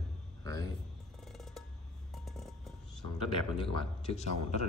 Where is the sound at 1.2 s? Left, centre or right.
Centre.